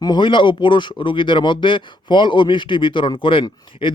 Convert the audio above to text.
মহিলা ও পুরুষ রোগীদের মধ্যে ফল ও মিষ্টি বিতরণ করেন।